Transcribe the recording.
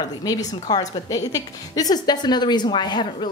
Maybe some cards, but they think that's another reason why I haven't really